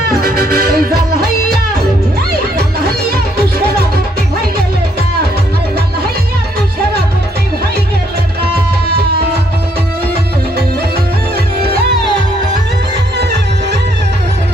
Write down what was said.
এই জালাইয়া, এই জালাইয়া তুষের আগুন ভাই গেলে না, আরে জালাইয়া তুষের আগুন ভাই গেলে না।